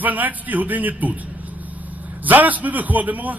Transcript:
12 годині тут. Зараз ми виходимо.